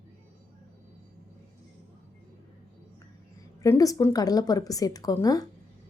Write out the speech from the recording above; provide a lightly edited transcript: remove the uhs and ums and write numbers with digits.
2 spoon கடலைப்பருப்பு சேர்த்துக்கோங்க.